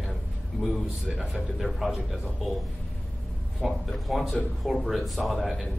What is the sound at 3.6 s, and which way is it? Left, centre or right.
Speech, centre.